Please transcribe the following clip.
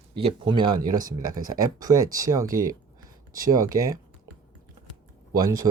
이게 보면 이렇습니다. 그래서 F의 치역의 원소.